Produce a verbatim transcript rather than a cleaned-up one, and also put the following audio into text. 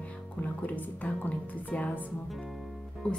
con la curiosità, con entusiasmo.